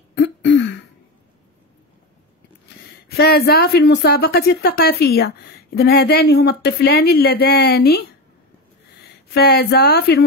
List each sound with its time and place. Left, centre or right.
0.1 s throat clearing: left
3.2 s speech: left
9.3 s speech: left